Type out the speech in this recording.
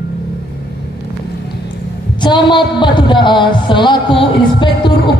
Camat Batudaa selaku Inspektur.